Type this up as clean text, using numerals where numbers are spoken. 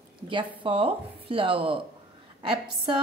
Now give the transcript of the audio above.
F for flower. F.